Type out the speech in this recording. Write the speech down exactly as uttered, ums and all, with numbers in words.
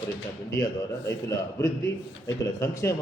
Of India ద్వారా రైతుల అభివృద్ధి, రైతుల సంక్షేమం.